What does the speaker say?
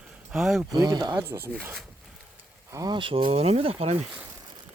아이고, 분위기도 아주 좋습니다. 아, 시원합니다, 바람이.